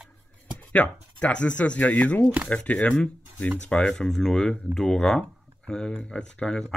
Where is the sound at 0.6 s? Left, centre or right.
Left.